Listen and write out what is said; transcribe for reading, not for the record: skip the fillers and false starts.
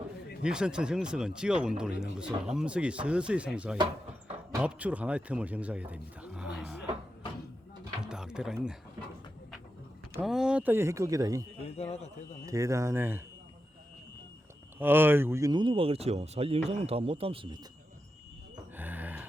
일선천 형성은 지각 운동으로 인한 것으로 암석이 서서히 상승하여 납축 하나의 틈을 형성하게 됩니다. 아, 딱 때가 있네. 아따, 이 핵격이다. 이. 대단하다, 대단해. 대단하네. 아이고, 이게 눈으로 봐 그렇지요. 사실 영상은 다 못 담습니다.